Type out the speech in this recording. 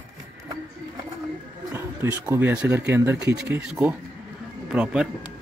तो इसको भी ऐसे करके अंदर खींच के इसको प्रॉपर।